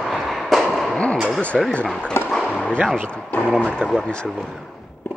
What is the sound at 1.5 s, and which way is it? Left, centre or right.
Speech, centre.